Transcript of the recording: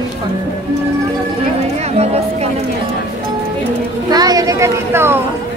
Malas ka naman. Nay, halika dito.